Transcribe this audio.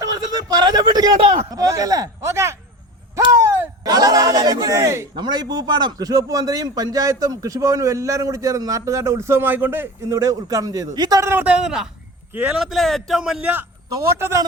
പരാജയപ്പെട്ടു കേട്ടാ. ഓക്കെ. നമ്മുടെ ഈ പൂപ്പാടം കൃഷിവകുപ്പ് മന്ത്രിയും പഞ്ചായത്തും കൃഷിഭവനും എല്ലാവരും കൂടി ചേർന്ന് നാട്ടുകാരുടെ ഉത്സവമായിക്കൊണ്ട് ഇന്നിവിടെ ഉദ്ഘാടനം ചെയ്തു. ഈ തോട്ടത്തിന് പ്രത്യേകത എന്താ? കേരളത്തിലെ ഏറ്റവും വലിയ തോട്ടത്തിലാണ്.